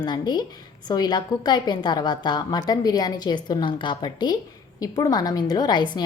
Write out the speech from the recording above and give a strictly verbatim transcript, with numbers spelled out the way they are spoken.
ఉందండి. సో ఇలా కుక్ అయిపోయిన తర్వాత మటన్ బిర్యానీ చేస్తున్నాం కాబట్టి ఇప్పుడు మనం ఇందులో రైస్ని.